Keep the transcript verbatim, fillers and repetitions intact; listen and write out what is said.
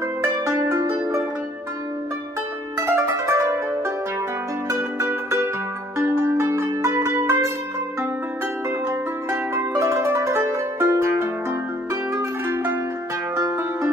(no speech)